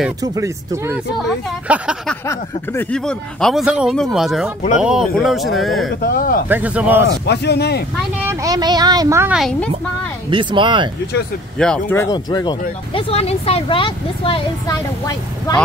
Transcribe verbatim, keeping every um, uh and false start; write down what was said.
Two please, two please. Two, okay. 근데 이분 아무 상관없는 분 맞아요? 어, 골라주시네. 너무 좋다. Thank you so much. What's your name? My name M A I, Mai, Miss Mai. Miss Mai. You chose Yeah, dragon, dragon. This one inside red, this one inside the white. Right.